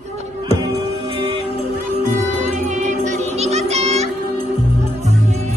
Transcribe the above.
リコちゃん。